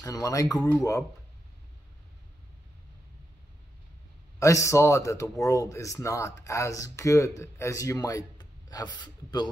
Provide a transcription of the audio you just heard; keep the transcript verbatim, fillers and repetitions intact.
And when I grew up, I saw that the world is not as good as you might have believed.